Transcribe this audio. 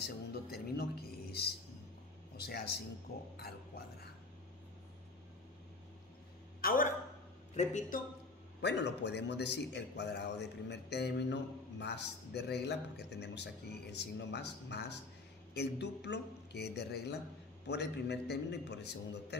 Segundo término, que es 5, o sea, 5 al cuadrado. Ahora, repito, bueno, lo podemos decir el cuadrado del primer término más de regla, porque tenemos aquí el signo más, más el duplo, que es de regla, por el primer término y por el segundo término.